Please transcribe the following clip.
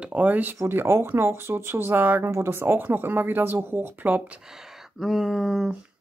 Euch, wo die auch noch sozusagen, wo das auch noch immer wieder so hochploppt.